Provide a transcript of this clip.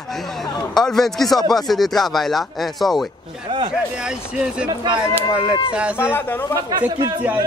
Olvens, kisa w panse de travay la? Hein, sa w wè? Jaden ayisyen se pou bagay nòmal nèt. Sa se kilti ayisyen.